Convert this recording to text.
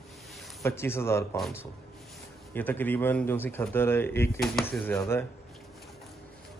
25,500। ये तकरीबन जो सी खद्दर है 1 kg से ज़्यादा है।